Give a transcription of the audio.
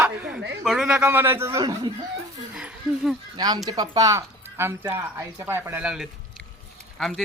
पडू नका म्हणायचं सोडून. आणि आमचे पप्पा आमच्या आईच्या पाया पडायला लागलेत. आमचे.